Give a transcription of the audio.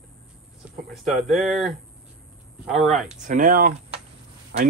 So put my stud there. All right, so now I